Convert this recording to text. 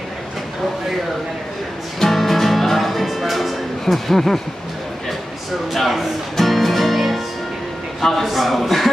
Okay. Now, I'll just run.